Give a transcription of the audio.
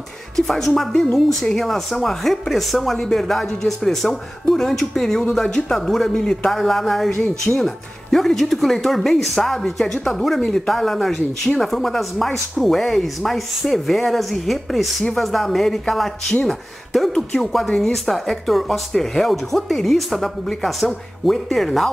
Que faz uma denúncia em relação à repressão à liberdade de expressão durante o período da ditadura militar lá na Argentina. Eu acredito que o leitor bem sabe que a ditadura militar lá na Argentina foi uma das mais cruéis, mais severas e repressivas da América Latina. Tanto que o quadrinista Héctor Oesterheld, roteirista da publicação O Eternauta,